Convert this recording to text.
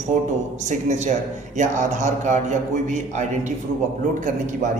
Photo, signature या आधार card या कोई भी identity proof upload करने की बारी।